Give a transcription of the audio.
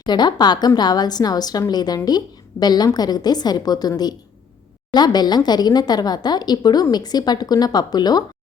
ఇక్కడ పాకం రావాల్సిన అవసరం లేదండి, బెల్లం కరిగితే సరిపోతుంది. ఇలా బెల్లం కరిగిన తర్వాత ఇప్పుడు మిక్సీ పట్టుకున్న పప్పులో